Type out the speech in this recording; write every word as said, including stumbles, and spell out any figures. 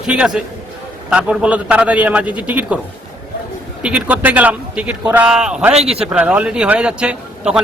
ঠিক আছে। তারপর বললো যে তাড়াতাড়ি এমার্জেন্সি টিকিট করো। টিকিট করতে গেলাম, টিকিট করা হয়ে গেছে প্রায়, অলরেডি হয়ে যাচ্ছে তখন।